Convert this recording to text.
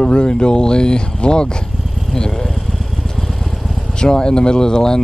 Ruined all the vlog. It's right in the middle of the lens.